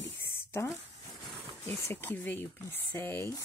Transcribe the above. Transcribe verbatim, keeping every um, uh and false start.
Tá? Esse aqui veio pincéis.